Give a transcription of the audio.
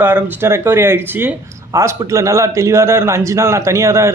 ஆரம்பிச்சிட்டேன். ரெக்கவரி ஆகிடுச்சு. ஹாஸ்பிட்டலில் நல்லா தெளிவாக தான் இருந்தேன். 5 நாள் நான் தனியாக தான்.